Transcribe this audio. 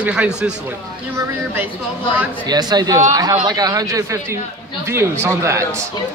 Behind Cicily. You remember your baseball vlogs? Yes, I do. I have like 150 views on that.